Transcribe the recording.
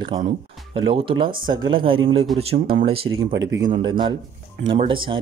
കാണൂ. ലോകത്തുള്ള സകല കാര്യങ്ങളെക്കുറിച്ചും നമ്മളെ ശരിക്കും പഠിപ്പിക്കുന്നുണ്ട്. എന്നാൽ നമ്മളുടെ